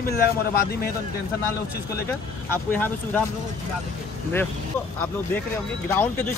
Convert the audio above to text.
मिल जाएगा मोराबादी में है, तो टेंशन ना लो उस चीज़ को लेकर, आपको यहाँ भी सुविधा हम लोग दिखा देंगे। तो आप लोग देख रहे होंगे ग्राउंड के जो।